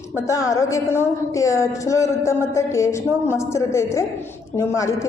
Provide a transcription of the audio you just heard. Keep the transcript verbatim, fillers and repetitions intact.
ಮತ್ತು ಆರೋಗ್ಯಕ್ಕೂ ಚಲೋ ಇರುತ್ತೆ ಮತ್ತು ಟೇಸ್ಟ್ನು ಮಸ್ತ್ ಇರ್ತೈತ್ರಿ. ನೀವು ಮಾಡಿ.